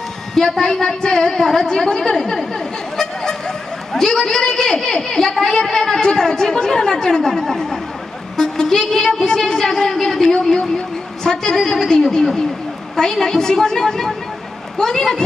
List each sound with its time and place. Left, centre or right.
0.3 s a woman's voice: centre
3.0 s a sound: centre
5.4 s a woman's voice: centre